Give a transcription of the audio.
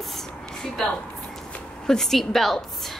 Seat belts. With seat belts.